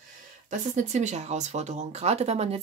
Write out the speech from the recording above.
Das ist eine ziemliche Herausforderung, gerade wenn man jetzt